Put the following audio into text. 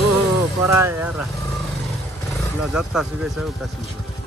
ओहो करायो यार। ल जतासुकै छ हौ प्यासन प्रो।